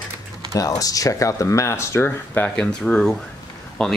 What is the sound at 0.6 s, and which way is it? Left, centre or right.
Speech, left.